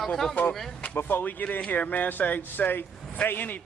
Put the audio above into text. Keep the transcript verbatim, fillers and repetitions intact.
Before, before we get in here, man, say, say, say anything.